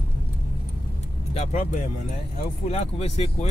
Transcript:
Dá problema, né? Aí eu fui lá, conversei com ele.